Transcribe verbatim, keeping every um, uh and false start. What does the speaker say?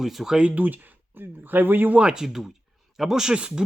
Хай йдуть, хай воювати йдуть. Або щось.